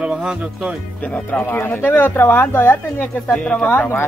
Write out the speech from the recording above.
Trabajando estoy. Que no trabaje. Es que yo no te veo trabajando allá, tenía que estar trabajando.